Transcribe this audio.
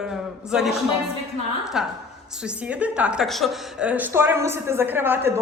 За вікном. З вікна. Так, сусіди, так. Так що штори мусите закривати.